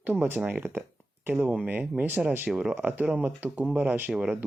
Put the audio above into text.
ತುಂಬ ಚೆನ್ನಾಗಿರುತ್ತೆ. ಕೆಲವೊಮ್ಮೆ ಮೇಷರಾಶಿಯವರು ಆತುರ ಮತ್ತು ಕುಂಭರಾಶಿಯವರ.